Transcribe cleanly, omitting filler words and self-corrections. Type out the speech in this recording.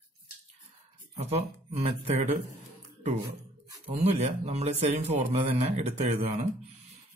അപ്പോൾ മെത്തേഡ് 2 ഒന്നുമില്ല, നമ്മൾ സെയിം ഫോർമുല തന്നെ എടുത്തെഴുതുകയാണ്.